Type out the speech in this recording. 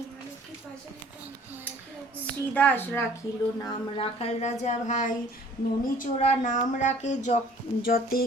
শ্রীদাস রাখিল নাম রাখাল রাজা ভাই, ননীচোরা নাম রাখে যতে।